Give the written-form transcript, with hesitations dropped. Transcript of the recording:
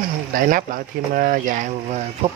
Đậy nắp lại thêm vài phút.